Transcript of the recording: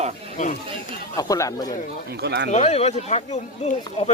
เอาคนละอันมาเดี๋ยวนี้ คนละอัน โอ้ยว่าสิพักอยู่หมู่เอาไป